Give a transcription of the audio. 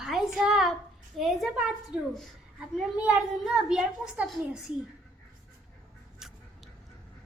ভাই সাহেব, এই যে পাত্র, আপনার মেয়ের জন্য বিয়ার প্রস্তাব নিয়ে আসি।